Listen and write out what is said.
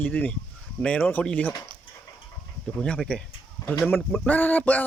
หลีนี่แน่นอนเขาดีเลยครับ เดี๋ยวผมย่างไปไกลตอนนั้นมันนั่นๆเปิด